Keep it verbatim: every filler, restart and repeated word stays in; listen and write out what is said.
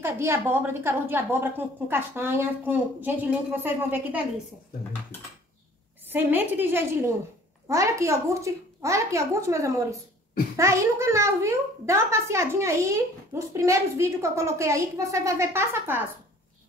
De abóbora, de caroço de abóbora com, com castanha, com gergelim, que vocês vão ver que delícia. Semente. Semente de gergelim. Olha aqui iogurte, olha aqui iogurte, meus amores. Tá aí no canal, viu? Dá uma passeadinha aí nos primeiros vídeos que eu coloquei aí, que você vai ver passo a passo.